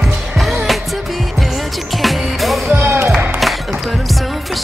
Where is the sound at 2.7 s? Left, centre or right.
Right.